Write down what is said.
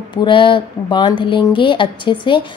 पूरा बांध लेंगे अच्छे से।